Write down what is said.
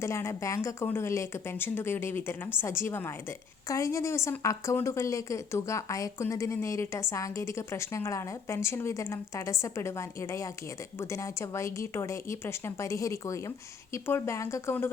മുതലാണ് bank അക്കൗണ്ടുകളിലേക്ക് pension തുകയുടെ വിതരണം സജീവമായത്. കഴിഞ്ഞ ദിവസം അക്കൗണ്ടുകളിലേക്ക് തുക അയക്കുന്നതിന് നേരിട്ട സാങ്കേതിക പ്രശ്നങ്ങളാണ് പെൻഷൻ വിതരണം തടസ്സപ്പെടുവാൻ ഇടയാക്കിയത്. ബുധനാഴ്ച വൈകിട്ടോടെ ഈ പ്രശ്നം പരിഹരിക്കുകയും ഇപ്പോൾ ബാങ്ക് അക്കൗണ്ടുകൾ.